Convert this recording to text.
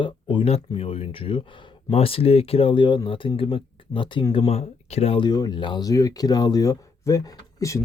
Oynatmıyor oyuncuyu. Marsilya'ya kiralıyor, Nottingham'a kiralıyor, Lazio'ya kiralıyor ve işin